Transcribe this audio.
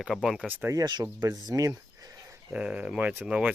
Яка банка стає, щоб без змін, мається на увазі.